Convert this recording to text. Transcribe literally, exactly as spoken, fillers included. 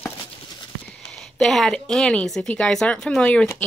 They had Annie's. If you guys aren't familiar with